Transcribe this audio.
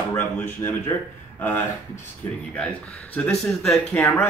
A Revolution Imager. Just kidding, you guys. So this is the camera.